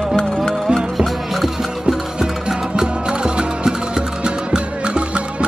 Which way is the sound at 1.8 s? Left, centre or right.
Right.